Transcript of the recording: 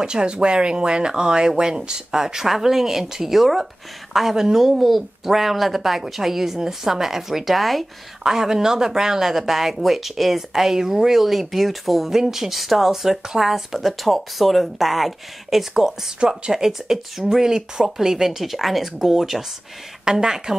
Which I was wearing when I went traveling into Europe. I have a normal brown leather bag which I use in the summer every day. I have another brown leather bag which is a really beautiful vintage style sort of clasp at the top sort of bag. It's got structure, it's really properly vintage and it's gorgeous. And that comes